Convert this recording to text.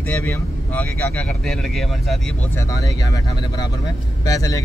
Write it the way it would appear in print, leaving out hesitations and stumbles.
हैं अभी हम आगे क्या क्या करते हैं लड़के हमारे साथ। ये बहुत शैतान है, यहाँ बैठा मेरे बराबर में, पैसे लेके।